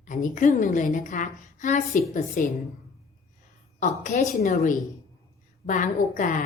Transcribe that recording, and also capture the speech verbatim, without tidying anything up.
อันนี้ครึ่งหนึ่งเลยนะคะ ห้าสิบเปอร์เซ็นต์ Occasionally บางโอกาส.